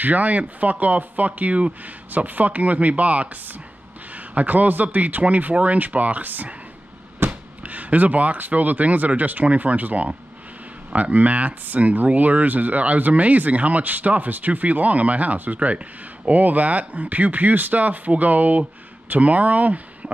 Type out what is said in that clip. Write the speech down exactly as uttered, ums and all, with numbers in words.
Giant fuck off, fuck you, stop fucking with me box. I closed up the twenty-four inch box. There's a box filled with things that are just twenty-four inches long. Uh, mats and rulers. I was amazing how much stuff is two feet long in my house. It was great. All that pew pew stuff will go tomorrow.